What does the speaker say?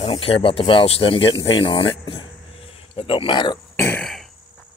I don't care about the valve stem getting paint on it. That don't matter.